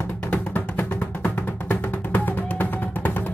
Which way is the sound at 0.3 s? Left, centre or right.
Left.